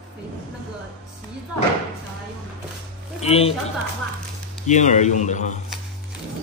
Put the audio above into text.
那个洗澡小孩用的，小短袜。婴儿用的哈。